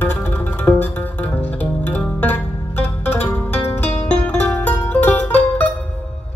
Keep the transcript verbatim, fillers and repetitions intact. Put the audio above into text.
(no speech)